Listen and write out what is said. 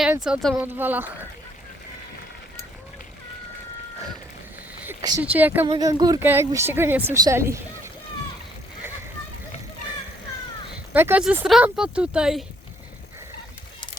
Wiem, co on tam odwala. Krzyczy jaka mega górka, jakbyście go nie słyszeli. Na końcu jest rampa tutaj.